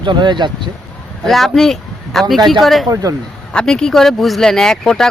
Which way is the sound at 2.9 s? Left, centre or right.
Right.